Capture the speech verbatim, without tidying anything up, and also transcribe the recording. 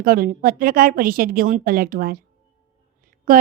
कडून पत्रकार परिषद घेऊन पलटवार.